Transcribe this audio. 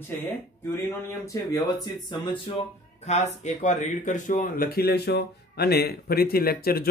છે એ ક્યુરીનો નિયમ છે. વ્યવસ્થિત સમજશો, ખાસ એકવાર રીડ કરશો, લખી લેશો અને ફરીથી લેક્ચર.